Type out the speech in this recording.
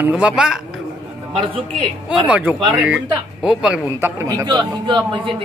Ke Bapak? Marzuki. Oh, Marzuki. Parit Buntar. Oh, Parit Buntar di mana? Higa masjid.